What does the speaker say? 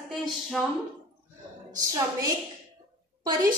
हैं श्रम, श्रमिक,